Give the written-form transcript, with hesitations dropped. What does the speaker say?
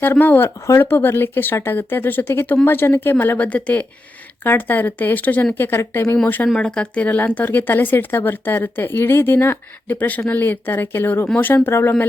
ಚರ್ಮ ಹೊಳಪು ಬರಲಿಕ್ಕೆ ಸ್ಟಾರ್ಟ್ ಆಗುತ್ತೆ. ಅದ್ರ ಜೊತೆಗೆ ತುಂಬ ಜನಕ್ಕೆ ಮಲಬದ್ಧತೆ ಕಾಡ್ತಾ ಇರುತ್ತೆ. ಎಷ್ಟೋ ಜನಕ್ಕೆ ಕರೆಕ್ಟ್ ಟೈಮಿಗೆ ಮೋಷನ್ ಮಾಡೋಕ್ಕಾಗ್ತಿರಲ್ಲ, ಅಂಥವ್ರಿಗೆ ತಲೆ ಸಿಡ್ತಾ ಬರ್ತಾ ಇರುತ್ತೆ. ಇಡೀ ದಿನ ಡಿಪ್ರೆಷನಲ್ಲಿ ಇರ್ತಾರೆ ಕೆಲವರು. Motion problem.